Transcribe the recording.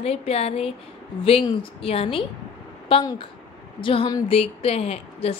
प्यारे प्यारे विंग्स यानी पंख जो हम देखते हैं, जैसे।